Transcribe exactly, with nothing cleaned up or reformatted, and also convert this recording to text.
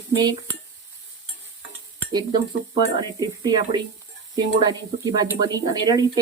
Mix. એકદમ super અને tasty આપણી શિંગોડાની સૂકી ભાજી બની અને રેડી છે.